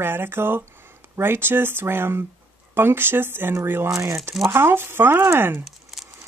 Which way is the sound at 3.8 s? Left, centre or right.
Right.